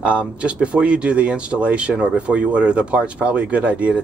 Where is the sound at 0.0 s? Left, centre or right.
Centre.